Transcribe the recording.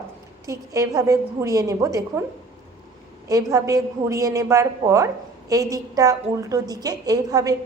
ঠিক এইভাবে ঘুরিয়ে নেব। দেখুন, এইভাবে ঘুরিয়ে নেবার পর এই দিকটা উল্টো দিকে এইভাবে।